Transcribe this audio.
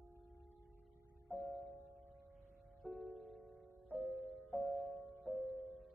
(no speech)